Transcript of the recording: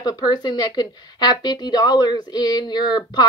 Of person that could have $50 in your pocket.